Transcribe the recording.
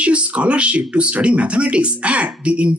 Scholarship to study mathematics at the